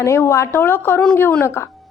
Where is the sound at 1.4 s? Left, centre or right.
Left.